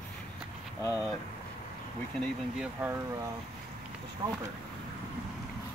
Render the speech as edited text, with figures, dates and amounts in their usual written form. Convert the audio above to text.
We can even give her a strawberry.